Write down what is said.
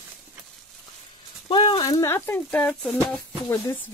Well, and I think that's enough for this.